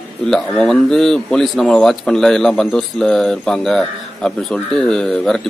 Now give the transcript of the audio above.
இல்லை, அவன் வந்து போலீஸ் நம்மளை வாட்ச் பண்ணல, எல்லாம் பந்தோபஸ்தில் இருப்பாங்க அப்படின்னு சொல்லிட்டு விரட்டி.